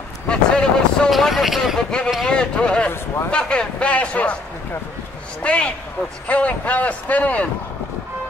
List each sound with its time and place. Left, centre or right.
0.3 s vehicle: centre
1.1 s speech: centre
2.2 s a man's voice: centre
5.4 s a man's voice: left